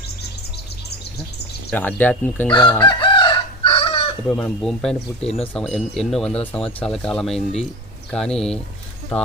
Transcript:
ఆధ్యాత్మికంగా ఇప్పుడు మనం భూమిపైన పుట్టి ఎన్నో వందల సంవత్సరాల కాలమైంది. కానీ.